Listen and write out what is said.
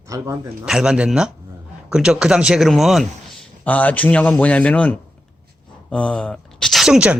달반 됐나? 달반 됐나? 그럼 저 그 당시에 그러면 중요한 건 뭐냐면은 차종점.